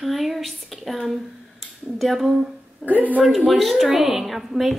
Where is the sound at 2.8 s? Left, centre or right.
Right.